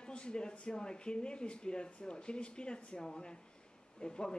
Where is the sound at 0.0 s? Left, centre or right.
Left.